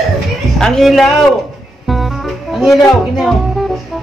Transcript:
Ang ilaw! Ang ilaw, gini oh.